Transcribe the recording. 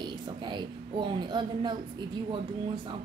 Okay? Or on the other notes, if you are doing something